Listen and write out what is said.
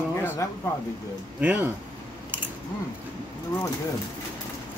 Yeah, that would probably be good. Yeah. They're really good.